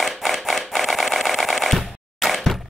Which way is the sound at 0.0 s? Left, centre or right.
Centre.